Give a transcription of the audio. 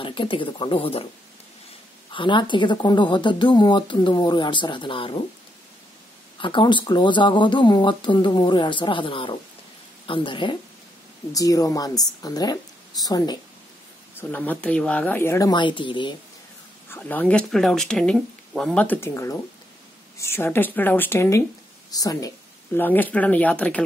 ತೆಗೆದುಕೊಂಡು ಹೋದರು. ಹಣ ತೆಗೆದುಕೊಂಡು ಹೋದದ್ದು 31-3-2016. ಅಕೌಂಟ್ಸ್ ಕ್ಲೋಸ್ ಆಗೋದು 31-3-2016. ಅಂದರೆ 0 ಮಂತ್ಸ್, ಅಂದರೆ 0. ಸೊ ನಮ್ಮ ಹತ್ರ ಇವಾಗ ಎರಡು ಮಾಹಿತಿ ಇದೆ. Longest period outstanding 9 ತಿಂಗಳು, shortest period outstanding 0. Longest period ಅನ್ನು ಯಾವ ಥರ.